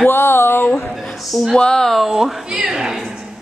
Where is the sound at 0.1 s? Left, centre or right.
Left.